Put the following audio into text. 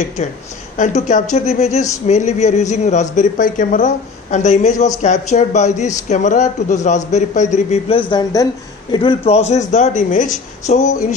And to capture the images, mainly we are using Raspberry Pi camera, and the image was captured by this camera to this Raspberry Pi 3B Plus, and then it will process that image. So